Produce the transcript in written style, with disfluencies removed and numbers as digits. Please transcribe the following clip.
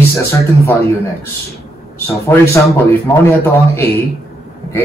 A certain value in x. So for example, if mao ni ato ang a, okay,